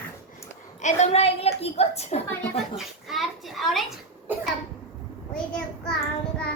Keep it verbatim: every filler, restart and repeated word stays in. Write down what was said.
এই তোমরা এগুলো কি করছো? আর অরেঞ্জ। ওই দেখো।